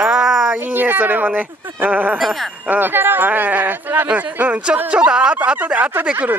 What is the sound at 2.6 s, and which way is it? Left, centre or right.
Speech, right.